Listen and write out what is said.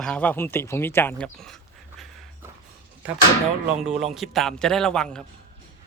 หาว่าผมติผมวิจารณ์ครับ ถ้าพูดแล้วลองดูลองคิดตามจะได้ระวังครับ